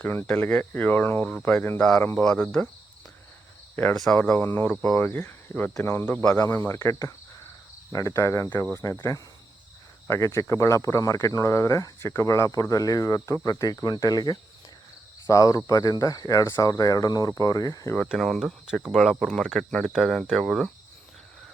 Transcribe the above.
ಕ್ವಿಂಟಲ್ಗೆ 700 ರೂಪಾಯಿದಿಂದ ಆರಂಭವಾದದ್ದು 2100 ರೂಪಾಯಿವರೆಗೆ ಇವತ್ತಿನ ಒಂದು ಬಾದಾಮಿ ಮಾರ್ಕೆಟ್ ನಡೀತಾ ಇದೆ ಅಂತ ಹೇಳ್ಬೋದು ಸ್ನೇಹಿತರೆ. ಹಾಗೆ ಚಿಕ್ಕಬಳ್ಳಾಪುರ ಮಾರ್ಕೆಟ್ ನೋಡೋದಾದರೆ, ಚಿಕ್ಕಬಳ್ಳಾಪುರದಲ್ಲಿ ಇವತ್ತು ಪ್ರತಿ ಕ್ವಿಂಟಲ್ಗೆ 1000 ರೂಪಾಯಿದಿಂದ 2200 ರೂಪಾಯಿವರೆಗೆ ಇವತ್ತಿನ ಒಂದು ಚಿಕ್ಕಬಳ್ಳಾಪುರ ಮಾರ್ಕೆಟ್ ನಡೀತಾ ಇದೆ ಅಂತ ಹೇಳ್ಬೋದು.